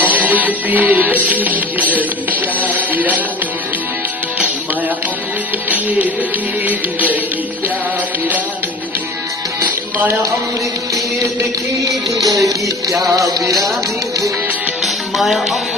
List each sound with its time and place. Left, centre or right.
0.0 s music: right
5.7 s music: right
9.7 s music: right
12.1 s music: right
14.8 s music: centre